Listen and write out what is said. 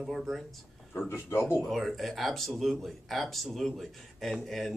Of our brains? Or just double it. Or absolutely, absolutely. And